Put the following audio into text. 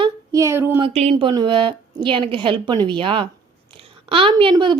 என் ரூமை க்ளீன் பண்ணுவ, எனக்கு ஹெல்ப் பண்ணுவியா? ஆம் என்பது.